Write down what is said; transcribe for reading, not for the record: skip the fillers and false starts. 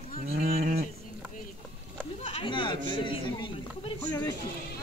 نه، بری زمین.